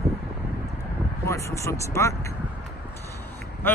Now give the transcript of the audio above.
Right from front to back.